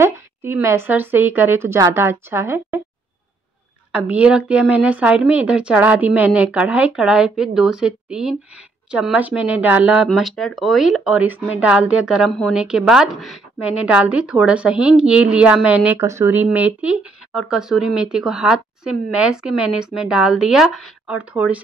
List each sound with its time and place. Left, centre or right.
0.0 s a woman's voice: centre
3.9 s speech: centre